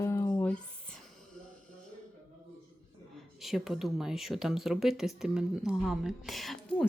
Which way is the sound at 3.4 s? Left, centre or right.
Centre.